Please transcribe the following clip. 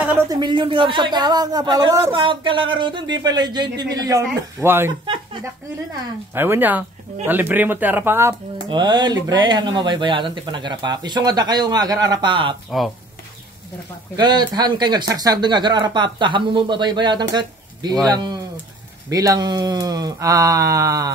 Ano ti milyon nga sa tawa nga followers. Arapaap ka lang aruton, di pala 20 million. Why? Dakulan ah. Ay niya. Libre mo ti arapaap. Ay, libre hanga mabaybayadan ti panagarapaap. Iso nga da kayo nga agar arapaap. Oh. Ket han kay ngagsarsar nga agar arapaap ta hamo mo mabaybayadan ket bilang.